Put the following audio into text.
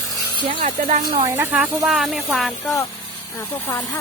เสียงอาจจะดังหน่อยนะคะ เพราะว่าแม่ควานก็ พ่อควานท่าน